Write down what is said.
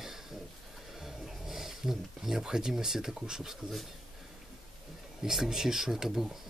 Ну, необходимости такой, чтобы сказать. Если учесть, что это был